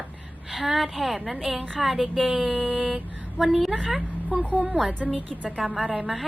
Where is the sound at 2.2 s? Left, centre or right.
Centre.